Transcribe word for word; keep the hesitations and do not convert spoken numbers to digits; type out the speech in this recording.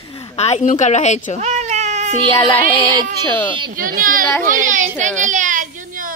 Ay, nunca lo has hecho. Hola. Sí, ya lo has hecho. Junior, Sí lo has Julio, hecho. Enséñale al Junior.